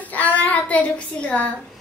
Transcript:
أنا حطيت شلغم.